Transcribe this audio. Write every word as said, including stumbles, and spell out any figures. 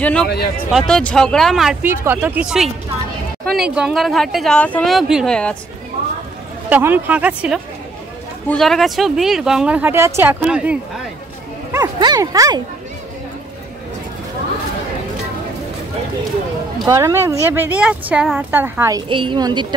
জন্য কত ঝগড়া মারপিট কত কিছুই। এখন এই গঙ্গার ঘাটে যাওয়ার সময়ও ভিড় হয়ে গেছে, তখন ফাঁকা ছিল। পূজার কাছেও ভিড়, গঙ্গার ঘাটে যাচ্ছি এখনো ভিড়। হ্যাঁ হ্যাঁ হাই, গরমে ইয়ে বেরিয়ে যাচ্ছে আর তার হাই। এই মন্দিরটা।